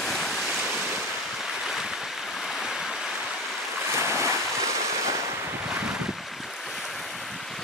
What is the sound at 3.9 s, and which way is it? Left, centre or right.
Waves, right.